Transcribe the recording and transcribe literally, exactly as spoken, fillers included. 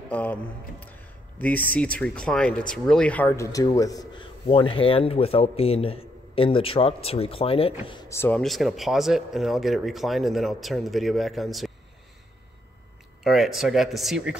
Um, these seats reclined. It's really hard to do with one hand without being in the truck to recline it. So I'm just gonna pause it and I'll get it reclined, and then I'll turn the video back on. So, all right, so I got the seat reclined.